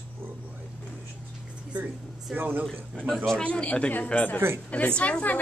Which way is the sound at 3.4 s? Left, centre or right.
Left.